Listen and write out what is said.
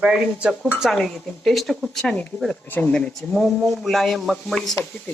बायडिंगचा खूप चांगली येते, टेस्ट खूप छान येते बरं का शेंगदाण्याची, मऊ मऊ मुलायम मखमलीसारखी टेस्ट.